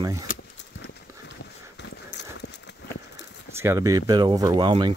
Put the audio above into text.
It's got to be a bit overwhelming.